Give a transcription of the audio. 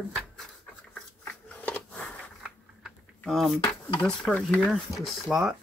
This part here, the slot,